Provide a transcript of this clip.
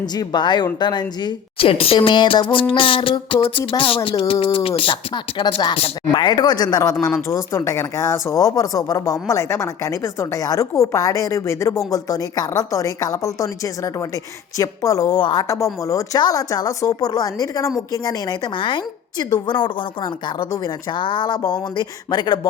Anji bye, ఉంటాను అంజీ. చెట్టు మీద ఉన్నారు కోతి బావలు చప్పక్కడ చాక. బయటకు వచ్చిన తర్వాత మనం చూస్తుంటే కనుక సూపర్ సూపర్ బొమ్మలు అయితే మనకు కనిపిస్తుంటాయి. అరకు, పాడేరు వెదురు బొంగులతోని, కర్రలతోని, కలపలతోని చేసినటువంటి చిప్పలు, ఆట బొమ్మలు చాలా చాలా సూపర్లు. అన్నిటికన్నా ముఖ్యంగా నేనైతే మంచి దువ్వెన ఒకటి కొనుక్కున్నాను, కర్ర దువ్వెన చాలా బాగుంది. మరి ఇక్కడ.